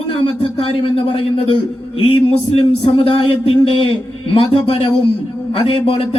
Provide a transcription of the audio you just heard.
മൂന്നാമത്തെ കാര്യം എന്ന് പറയുന്നത് ഈ മുസ്ലിം സമുദായത്തിന്റെ മതപരവും അതേപോലെ.